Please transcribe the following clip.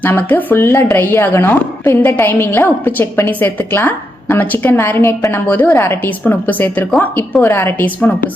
நமக்கு ஃபுல்லாக ட்ரை ஆகணும். இப்போ இந்த டைமிங்கில் உப்பு செக் பண்ணி சேர்த்துக்கலாம். நம்ம சிக்கன் மேரினேட் பண்ணும்போது ஒரு அரை டீஸ்பூன் உப்பு சேர்த்துருக்கோம். இப்போ ஒரு அரை டீஸ்பூன் உப்பு.